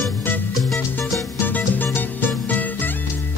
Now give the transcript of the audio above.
(no speech)